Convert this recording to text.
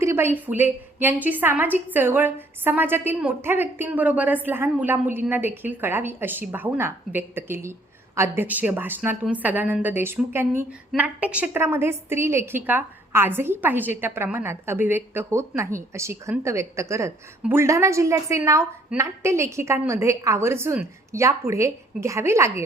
सावित्रीबाई फुले यांची सामाजिक चळवळ समाजातील मोठ्या व्यक्तींबरोबरच लहान मुलामुलींना देखील कळावी अशी भावना व्यक्त केली. अध्यक्षीय भाषणातून सदानंद देशमुख यांनी नाट्यक्षेत्रामध्ये स्त्री लेखिका आजही पाहिजे त्या प्रमाणात अभिव्यक्त होत नाही अशी खंत व्यक्त करत बुलढाणा जिल्ह्याचे नाव नाट्यलेखिकांमध्ये आवर्जून यापुढे घ्यावे लागेल.